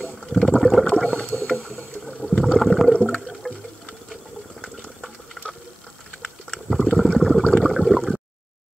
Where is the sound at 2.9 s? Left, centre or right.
Left.